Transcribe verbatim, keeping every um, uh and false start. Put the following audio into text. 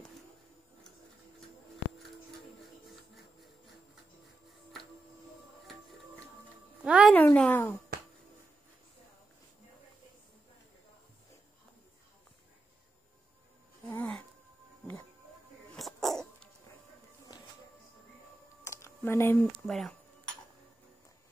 I don't know. Uh, My name, wait, no.